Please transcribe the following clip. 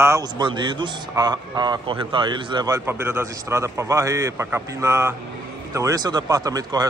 Os bandidos, acorrentar eles, levar eles para a beira das estradas para varrer, para capinar. Então esse é o departamento de correção.